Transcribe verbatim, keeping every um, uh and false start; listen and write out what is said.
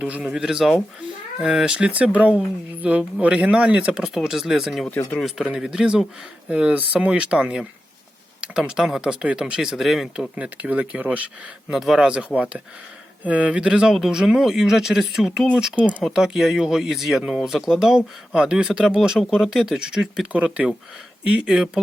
Довжину відрізав. Е, Шліци брав е, оригінальні, це просто вже злизані, от я з другої сторони відрізав, е, з самої штанги. Там штанга та стоїть там шістдесят гривень, тут не такі великі гроші, на два рази хватить. Е, Відрізав довжину і вже через цю втулочку, отак я його і з'єднував, закладав. А, дивіться, треба було ще вкоротити, чуть-чуть підкоротив. І е,